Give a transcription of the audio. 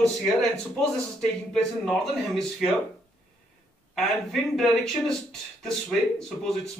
Here, and suppose this is taking place in northern hemisphere and wind direction is this way. Suppose it's